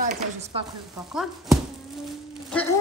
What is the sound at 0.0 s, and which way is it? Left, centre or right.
Speech, right.